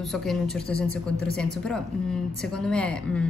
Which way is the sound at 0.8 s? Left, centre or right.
Right.